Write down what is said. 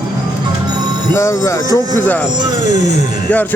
Evet, çok güzel. Gerçekten.